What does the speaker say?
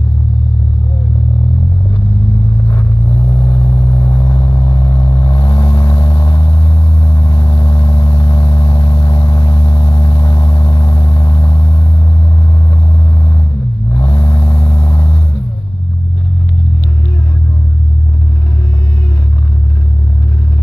(no speech)